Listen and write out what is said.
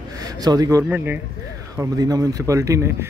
Saudi government ने और Medina municipality ने।